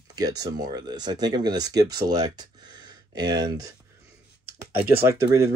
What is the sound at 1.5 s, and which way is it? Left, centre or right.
Speech, right.